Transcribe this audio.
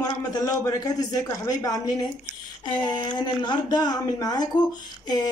ورحمة الله وبركاته. ازيكم يا حبايبي، عاملين إيه؟ أنا النهارده هعمل معاكم.